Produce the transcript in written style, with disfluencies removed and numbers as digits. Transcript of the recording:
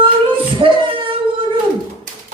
세월은.